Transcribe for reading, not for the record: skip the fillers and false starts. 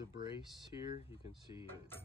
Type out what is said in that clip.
The brace here, you can see it.